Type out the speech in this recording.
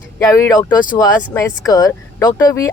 यावेळी doctor Suhas Mhaiskar, doctor V.